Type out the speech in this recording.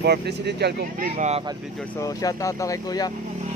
For presidential complaint mga ka-adventure. So shout out kay Kuya.